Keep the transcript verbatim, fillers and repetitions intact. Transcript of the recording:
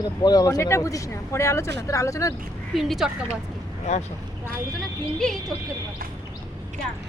পরে আলোচনা অন্যটা বুঝিস না, পরে আলোচনা। তোর আলোচনা পিন্ডি চটকাবো আজকে। আসো। তোর আলোচনা পিন্ডি চটকে দেবো আজকে। যা।